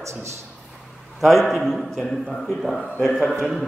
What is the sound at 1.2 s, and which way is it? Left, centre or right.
A man's voice, centre.